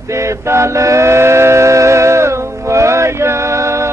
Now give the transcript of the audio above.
Te sa lơ wa ya.